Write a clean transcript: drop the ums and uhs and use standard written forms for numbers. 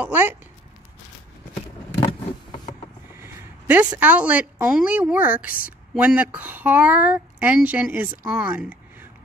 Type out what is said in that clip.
Outlet. This outlet only works when the car engine is on.